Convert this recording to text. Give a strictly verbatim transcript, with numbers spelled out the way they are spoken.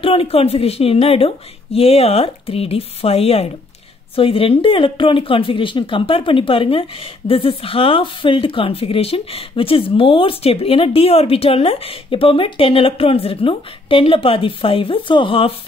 Electronic configuration என்ன ஆகிடும்? AR three D five ஆகிடும். ஸோ இது ரெண்டு எலக்ட்ரானிக் கான்ஃபிகரேஷனும் கம்பேர் பண்ணி பாருங்க. This is half filled configuration, which is more stable. ஏன்னா டி ஆர்பிட்டாலில் எப்போவுமே டென் எலக்ட்ரான்ஸ் இருக்கணும். டென்ல பாதி five, so half.